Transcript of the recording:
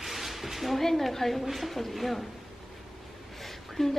여행을 가려고 했었거든요. 근데